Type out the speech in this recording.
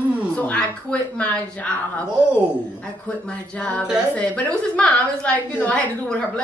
So I quit my job. Whoa. I quit my job and said, but it was his mom. It's like, you know, I had to do with her blessing.